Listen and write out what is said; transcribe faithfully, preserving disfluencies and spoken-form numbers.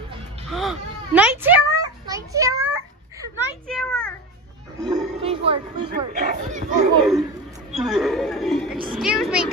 Night terror! Night terror! Night terror! Please work, please work. Oh, oh. Excuse me.